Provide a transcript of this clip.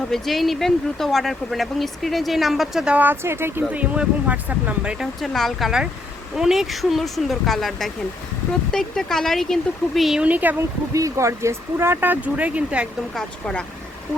হবে। যেই নেবেন দ্রুত অর্ডার করবেন এবং স্ক্রিনে যে নাম্বারটা দেওয়া আছে এটাই কিন্তু ইমো এবং হোয়াটসঅ্যাপ নাম্বার। এটা হচ্ছে লাল কালার, অনেক সুন্দর সুন্দর কালার দেখেন, প্রত্যেকটা কালারই কিন্তু খুবই ইউনিক এবং খুবই গর্জিয়াস। পুরাটা জুড়ে কিন্তু একদম কাজ করা।